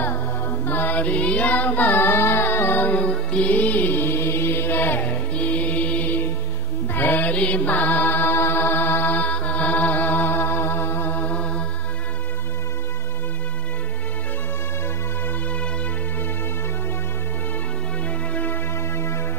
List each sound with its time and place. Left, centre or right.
0.0 s music: left
6.9 s mantra: left
18.3 s music: left